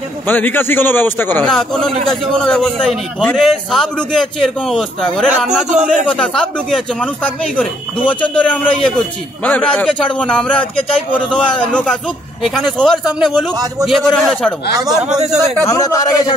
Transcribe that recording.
মানে নিকাশি কোনো ব্যবস্থা করা না, কোনো নিকাশি কোনো ব্যবস্থাই নেই। ঘরে সাপ ঢুকে যাচ্ছে এরকম অবস্থা। ঘরে রান্না তো দূরের কথা, সাপ ঢুকে যাচ্ছে, মানুষ থাকবেই করে। 2 বছর ধরে আমরা ইয়ে করছি। আমরা আজকে ছাড়বো না, আমরা আজকে চাই পৌরসভা লোক আসুক এখানে, সবার সামনে বলুক, বিয়ে করে আমরা ছাড়বো। আমরা তার আগে।